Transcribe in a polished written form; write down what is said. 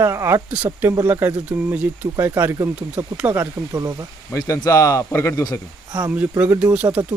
8 सप्टेंबरला काय तर तुम्ही म्हणजे तो काय कार्यक्रम तुमचा कुठला कार्यक्रम ठेवला होता? म्हणजे त्यांचा प्रगट दिवस आहे तो. हा, म्हणजे प्रगट दिवस आता तो.